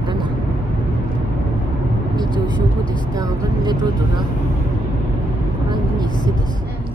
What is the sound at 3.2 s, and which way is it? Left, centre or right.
Speech, centre.